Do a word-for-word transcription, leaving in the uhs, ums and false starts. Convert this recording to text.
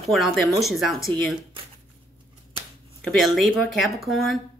Pouring all their emotions out to you. Could be a Libra, Capricorn.